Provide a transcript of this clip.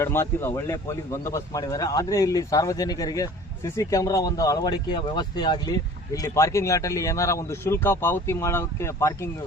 ಎರಡು ಮಾತಿಲ್ಲ, ಒಳ್ಳೆ ಪೊಲೀಸ್ ಬಂದೋಬಸ್ತ್ ಮಾಡಿದ್ದಾರೆ. ಆದ್ರೆ ಇಲ್ಲಿ ಸಾರ್ವಜನಿಕರಿಗೆ ಸಿಸಿ ಕ್ಯಾಮೆರಾ ಒಂದು ಅಳವಡಿಕೆಯ ವ್ಯವಸ್ಥೆ ಆಗಲಿ, ಇಲ್ಲಿ ಪಾರ್ಕಿಂಗ್ ಲಾಟ್ ಅಲ್ಲಿ ಏನಾರ ಒಂದು ಶುಲ್ಕ ಪಾವತಿ ಮಾಡೋಕೆ ಪಾರ್ಕಿಂಗ್.